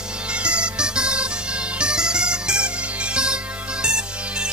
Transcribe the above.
(no speech)